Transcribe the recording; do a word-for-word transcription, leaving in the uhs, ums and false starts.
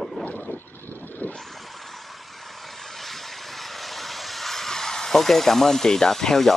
Ok, cảm ơn chị đã theo dõi.